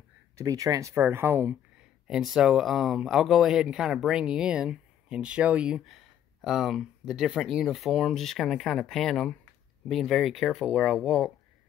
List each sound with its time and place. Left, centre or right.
0.4 s speech: right
1.0 s speech: right
2.0 s speech: centre
5.9 s speech: centre
9.8 s speech: centre